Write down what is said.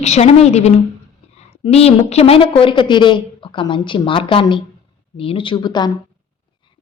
క్షణమే ఇది విను. నీ ముఖ్యమైన కోరిక తీరే ఒక మంచి మార్గాన్ని నేను చూపుతాను.